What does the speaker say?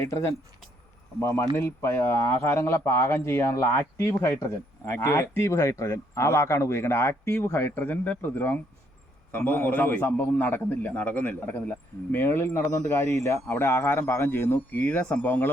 Hydrogen മണ്ണിൽ ആഹാരങ്ങളെ പാകം ചെയ്യാനുള്ള active hydrogen, active hydrogen ആ വാക്കാണ് ഉപയോഗിക്കേണ്ടത്. ആക്റ്റീവ് ഹൈഡ്രജന്റെ പ്രതിരോധം സംഭവം കുറഞ്ഞു പോയി. സംഭവം നടക്കുന്നില്ല. നടക്കുന്നില്ല. മേളിൽ നടന്നുകൊണ്ട് കാര്യമില്ല. അവിടെ ആഹാരം പാകം ചെയ്യുന്നു, കീഴെ സംഭവങ്ങൾ.